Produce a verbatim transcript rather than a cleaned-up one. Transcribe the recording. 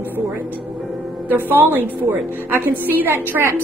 For it. They're falling for it. I can see that trap.